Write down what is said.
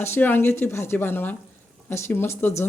अशी वांग्याची भाजी बनवा, अशी मस्त.